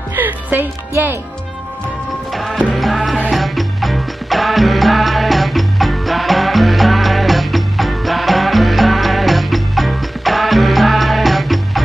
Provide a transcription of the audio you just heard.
Say yay!